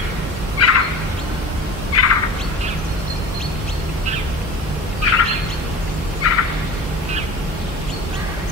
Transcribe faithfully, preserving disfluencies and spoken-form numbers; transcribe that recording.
(no speech)